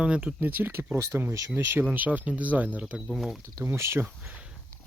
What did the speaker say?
Вони тут не тільки просто миші, вони ще й ландшафтні дизайнери, так би мовити, тому що.